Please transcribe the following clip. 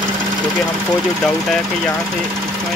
क्योंकि हमको जो डाउट है कि यहाँ से इसमें।